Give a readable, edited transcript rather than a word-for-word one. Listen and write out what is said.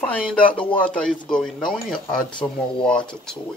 Find that the water is going down, you add some more water to it.